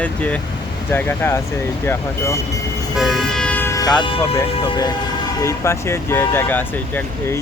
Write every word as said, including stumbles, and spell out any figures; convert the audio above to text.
যে জায়গাটা আছে এইটা হয়তো এই কাজ হবে, তবে এই পাশে যে জায়গা আছে এটা এই।